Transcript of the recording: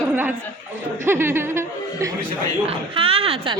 आज. हां, चालेल.